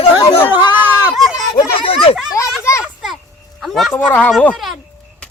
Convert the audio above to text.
কত বড় হাব ও।